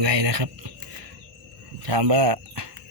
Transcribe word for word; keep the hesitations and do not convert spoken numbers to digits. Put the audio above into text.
ไงนะครับ ถามว่า